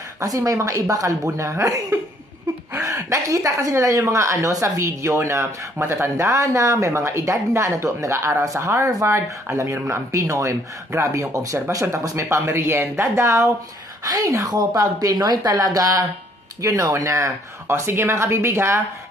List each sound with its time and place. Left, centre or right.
0.2 s a woman's voice: right
1.2 s speech: right
14.0 s a woman's voice: right